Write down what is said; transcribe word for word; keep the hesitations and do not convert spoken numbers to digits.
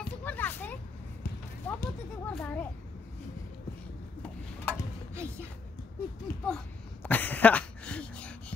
Adesso guardate, qua potete guardare. Aia, il pippo.